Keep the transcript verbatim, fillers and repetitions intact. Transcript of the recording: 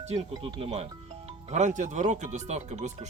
Відтінку тут немає. Гарантія два роки, доставка безкоштовна.